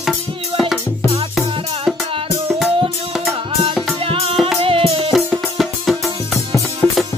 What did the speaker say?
जीव हिंसा करत रोज हत्यारे।